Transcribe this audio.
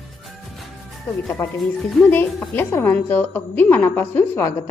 कविता पाटील रेसिपीजमध्ये आपल्या सर्वांचं अगदी मनापासून स्वागत.